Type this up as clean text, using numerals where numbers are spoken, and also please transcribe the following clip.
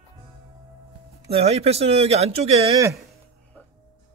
네, 하이패스는 여기 안쪽에.